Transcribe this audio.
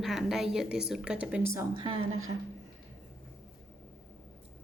หารได้เยอะที่สุดก็จะเป็น 25 นะคะ